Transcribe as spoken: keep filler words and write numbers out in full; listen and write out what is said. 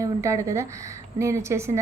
ఉంటాడు కదా. నేను చేసిన.